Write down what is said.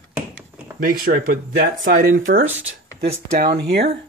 Make sure I put that side in first, this down here.